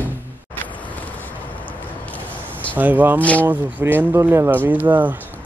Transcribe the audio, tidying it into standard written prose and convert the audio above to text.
Ahí vamos, sufriéndole a la vida.